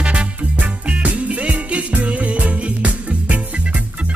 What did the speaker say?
You think it's great.